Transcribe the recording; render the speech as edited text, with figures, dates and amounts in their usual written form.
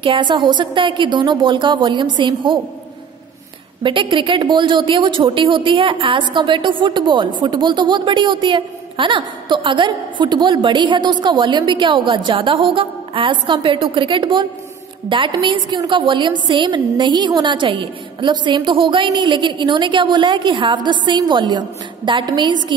क्या ऐसा हो सकता है कि दोनों बॉल का वॉल्यूम सेम हो? बेटे क्रिकेट बॉल जो होती है वो छोटी होती है as compare to football. Football तो बहुत बड़ी होती है, है ना। तो अगर फुटबॉल बड़ी है तो उसका वॉल्यूम भी क्या होगा, ज्यादा होगा as compare to cricket ball. That means कि उनका वॉल्यूम सेम नहीं होना चाहिए, मतलब सेम तो होगा ही नहीं, लेकिन इन्होंने क्या बोला है कि have the same volume. That means कि।